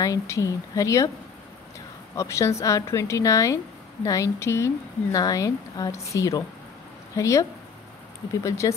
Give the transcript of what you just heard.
19. Hurry up. Options are 29, 19, 9 or 0. Hurry up. You people just